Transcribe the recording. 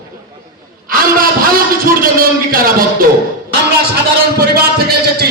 আমরা ভালো কিছুর জন্য অঙ্গীকারাবদ্ধ। আমরা সাধারণ পরিবার থেকে এসেছি।